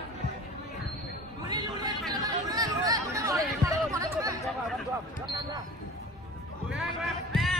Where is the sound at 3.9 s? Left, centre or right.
Centre.